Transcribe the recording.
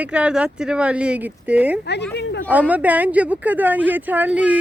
Tekrar Tahterevalli'ye gittim. Hadi bin bakalım. Ama bence bu kadar yeterli.